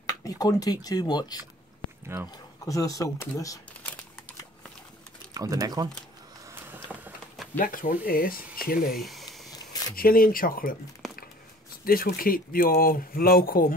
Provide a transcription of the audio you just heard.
You couldn't eat too much. No. Because of the saltiness. On the next one? Next one is chili. Chili and chocolate. This will keep your local